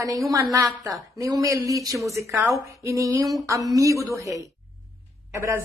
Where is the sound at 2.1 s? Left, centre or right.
Right.